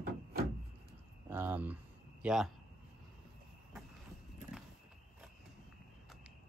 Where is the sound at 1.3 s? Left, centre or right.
Centre.